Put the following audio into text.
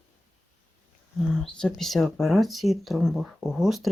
Це після операції тромбов у.